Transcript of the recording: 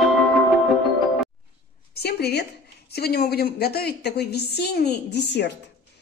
Всем привет! Сегодня мы будем готовить такой весенний десерт.